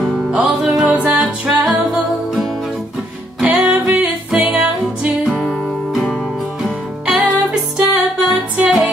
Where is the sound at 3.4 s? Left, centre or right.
Centre.